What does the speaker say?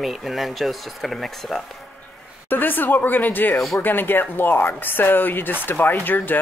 Meat, and then Joe's just going to mix it up. So this is what we're going to do. We're going to get logs. So you just divide your dough.